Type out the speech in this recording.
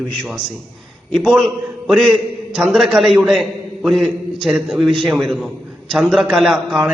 വിശ്വാസി. ഇപ്പോൾ ഒരു ചന്ദ്രകലയുടെ ഒരു വിഷയം വരുന്നു. ചന്ദ്രകല.